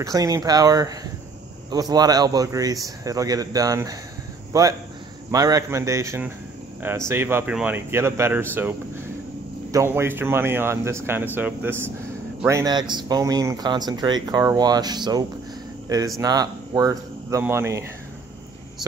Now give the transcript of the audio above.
Cleaning power with a lot of elbow grease, it'll get it done. But my recommendation, save up your money, get a better soap. Don't waste your money on this kind of soap. This Rain-X foaming concentrate car wash soap, it is not worth the money.